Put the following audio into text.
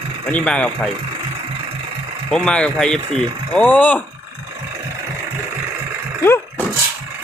วันนี้มากับใคร ผมมากับใคร FC โอ้